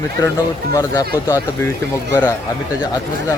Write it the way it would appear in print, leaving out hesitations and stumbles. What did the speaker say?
मित्रांनो, तुम्हाला दाखवतो आता बीबीका मकबरा. आम्ही त्याच्या आतमध्ये.